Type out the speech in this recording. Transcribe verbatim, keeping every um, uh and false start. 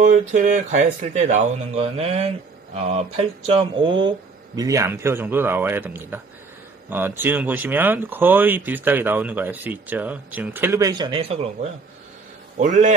볼트를 가했을 때 나오는 거는 어, 팔 점 오 밀리암페어 정도 나와야 됩니다. 어, 지금 보시면 거의 비슷하게 나오는 거 알 수 있죠. 지금 calibration 해서 그런 거예요. 원래.